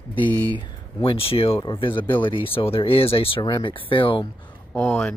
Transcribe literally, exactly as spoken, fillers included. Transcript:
the windshield or visibility. So there is a ceramic film on.